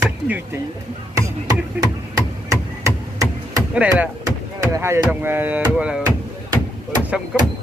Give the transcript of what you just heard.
Như chị. Cái này là hai vợ chồng gọi là song cấp.